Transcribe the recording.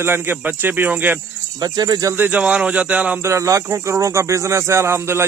इनके बच्चे भी होंगे, बच्चे भी जल्दी जवान हो जाते हैं अल्हम्दुलिल्लाह। लाखों करोड़ों का बिजनेस है अल्हम्दुलिल्लाह।